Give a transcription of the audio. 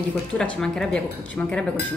Di cottura, ci mancherebbe con